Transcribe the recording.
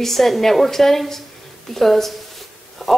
Reset network settings, because